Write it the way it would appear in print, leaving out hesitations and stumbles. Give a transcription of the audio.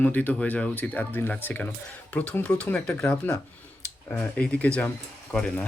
মধ্যেই তো হয়ে যাওয়া উচিত, এতদিন লাগছে কেন? প্রথম প্রথম একটা গ্রাফ না এইদিকে জাম্প করে না।